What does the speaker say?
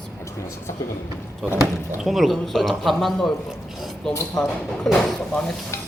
아주 그냥 싹싹 긁어내. 저도 손으로 살짝 반만 넣을 거. 너무 다 큰일 났어. 망했어.